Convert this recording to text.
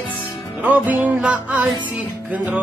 Robind la alții când.